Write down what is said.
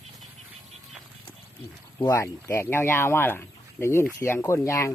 หวานแตกยาวๆมาล่ะได้ยินเสียงคนยาง